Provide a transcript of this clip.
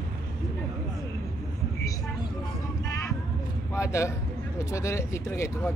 Guarda, ti faccio vedere il traghetto, guarda.